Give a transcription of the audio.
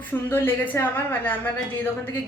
সুন্দর লেগেছে আমার, মানে আমরা যে দোকান থেকে।